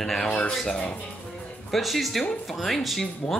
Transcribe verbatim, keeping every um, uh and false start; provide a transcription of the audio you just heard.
An hour or so. But she's doing fine. She wants.